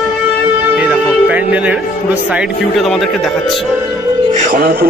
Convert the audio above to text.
এই দেখো প্যান্ডেলের পুরো সাইড ভিউটা তোমাদেরকে দেখাচ্ছি। সনাতন।